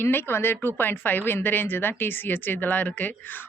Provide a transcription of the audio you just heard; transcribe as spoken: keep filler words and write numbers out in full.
இன்றைக்கி வந்து two point five இந்த ரேஞ்சு தான் டிசிஹெச் இதெல்லாம் இருக்குது.